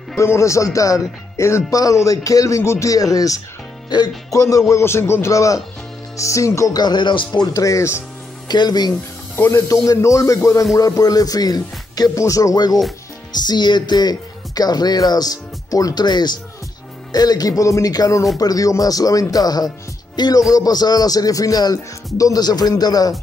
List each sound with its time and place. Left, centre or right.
0.2 s speech: left
2.9 s speech: left
6.7 s music: left
7.4 s speech: left
8.5 s speech: left
9.5 s speech: left
12.2 s speech: left
13.3 s speech: left
17.1 s speech: left